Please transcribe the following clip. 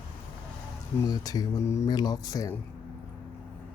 มือถือมันไม่ล็อกแสง